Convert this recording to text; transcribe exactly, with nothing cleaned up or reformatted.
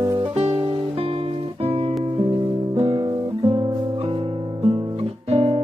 (no speech)